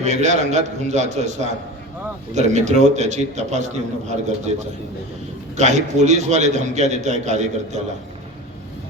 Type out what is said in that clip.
वेगळ्या रंगात घेऊन जायचं असाल तर मित्र, त्याची तपासणी होणं फार गरजेचं आहे. काही पोलीसवाले धमक्या देत आहे कार्यकर्त्याला.